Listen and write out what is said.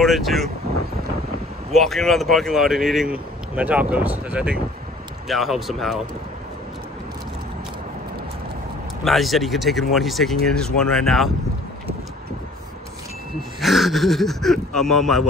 To walking around the parking lot and eating my tacos, as I think that'll help somehow. Mazzy said he could take in one. He's taking in his one right now. I'm on my way.